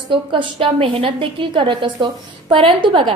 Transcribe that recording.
असतो, कष्ट मेहनत देखील करत असतो, परंतु बघा.